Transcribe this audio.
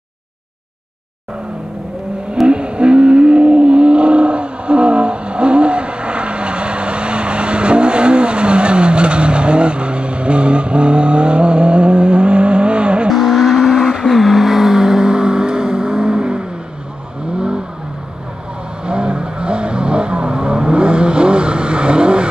(no speech)